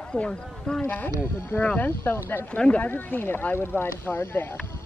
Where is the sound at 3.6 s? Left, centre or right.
Left.